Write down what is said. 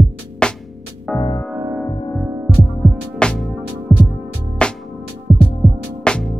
(no speech)